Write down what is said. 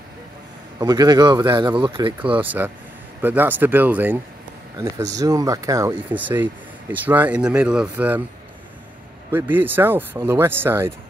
And we're going to go over there and have a look at it closer. But that's the building. And if I zoom back out, you can see it's right in the middle of Whitby itself, on the west side.